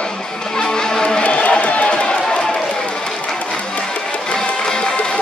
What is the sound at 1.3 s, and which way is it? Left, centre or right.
Run, left.